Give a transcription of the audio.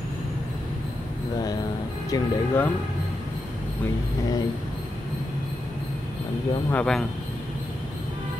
Là chân để gốm 12 mảnh gốm hoa văn.